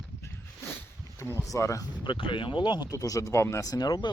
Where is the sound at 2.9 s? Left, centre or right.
Left.